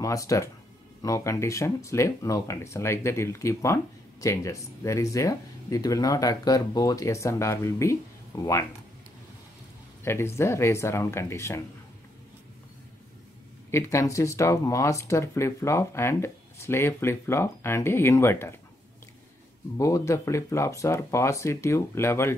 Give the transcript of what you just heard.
Master no condition, slave no condition. Like that it will keep on changes. There is a, it will not occur both S and R will be 1. That is the race around condition. It consists of master flip-flop and slave flip-flop and a inverter. Both the flip-flops are positive level.